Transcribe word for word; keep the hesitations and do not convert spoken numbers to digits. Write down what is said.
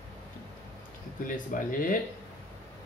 Kita tulis balik.